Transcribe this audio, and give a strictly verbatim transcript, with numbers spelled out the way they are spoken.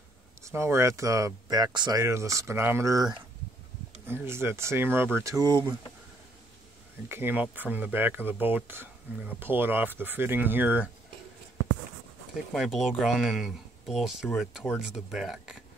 So now we're at the back side of the speedometer. Here's that same rubber tube. It came up from the back of the boat. I'm going to pull it off the fitting here. Take my blowgun and blow through it towards the back.